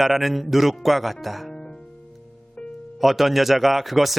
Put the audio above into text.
나라는 누룩과 같다. 어떤 여자가 그것을